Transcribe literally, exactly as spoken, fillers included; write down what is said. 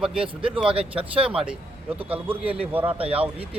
ಬಗ್ಗೆ ಸುದೀರ್ಘವಾಗಿ ಚರ್ಚೆ ಮಾಡಿ ಇವತ್ತು ಕಲಬುರಗಿಯಲ್ಲಿ ಹೋರಾಟ ಯಾವ ರೀತಿ.